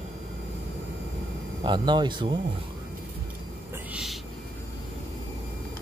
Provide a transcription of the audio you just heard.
안 나와 있어.